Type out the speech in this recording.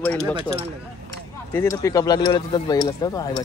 बैल बघतो ते तिथं पिकअप लागले तिथंच बैल असतो तो आहे.